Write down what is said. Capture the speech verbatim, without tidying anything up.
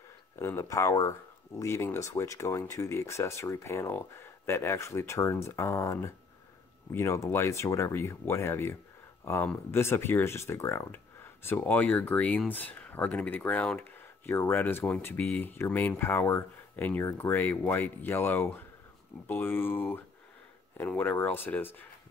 And then the power leaving the switch going to the accessory panel that actually turns on, you know, the lights or whatever you, what have you. Um, this up here is just the ground. So all your greens are gonna be the ground, your red is going to be your main power, and your gray, white, yellow, blue, and whatever else it is.